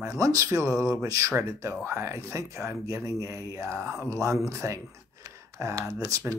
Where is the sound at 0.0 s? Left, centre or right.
Right.